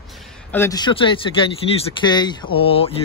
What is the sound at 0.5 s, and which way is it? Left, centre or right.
Speech, centre.